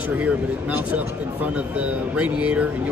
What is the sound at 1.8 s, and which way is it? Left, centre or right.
Speech, centre.